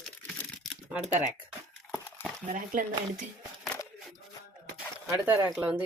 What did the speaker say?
அடுத்த ரேக். அந்த ரேக்ல இருந்து எடுத்து. அடுத்த ரேக்கில் வந்து.